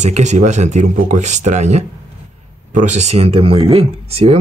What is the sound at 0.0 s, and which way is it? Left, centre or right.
Speech, right.